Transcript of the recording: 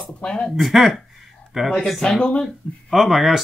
The planet? Like entanglement? Oh my gosh.